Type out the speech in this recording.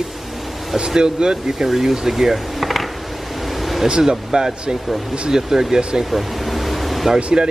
Are still good, you can reuse the gear. This is a bad synchro. This is your third gear synchro. Now you see that